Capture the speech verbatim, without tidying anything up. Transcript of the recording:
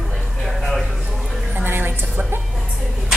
And then I like to flip it.